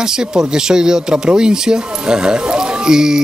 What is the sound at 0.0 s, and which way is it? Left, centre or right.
Speech, centre.